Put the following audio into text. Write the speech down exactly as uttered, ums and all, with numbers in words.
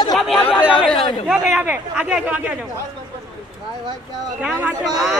यहाँ पे यहाँ पे यहाँ पे यहाँ पे आगे आ जाओ, आगे आ जाओ। भाई भाई क्या क्या बात है भाई।